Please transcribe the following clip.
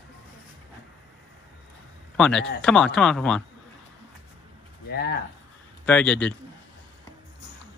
Come on, Nick. Come on, come on, come on. Yeah. Very good, dude.